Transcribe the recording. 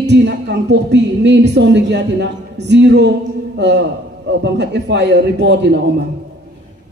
18 a Kangpokpi, May ni 18 in a zero, bang khat FIR report in a om a.